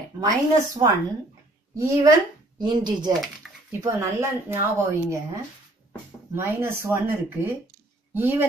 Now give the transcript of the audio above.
-1 even integer. இப்போ நல்லா ஞாபகம் வைங்க, -1 இருக்கு, ஈவன்.